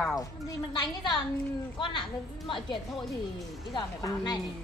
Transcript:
Gì mà đánh bây giờ con ạ, mọi chuyện thôi thì bây giờ mẹ bảo này.